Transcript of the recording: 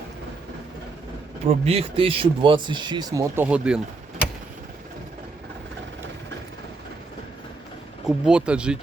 Пробіг 1026 мотогодин. Кубота.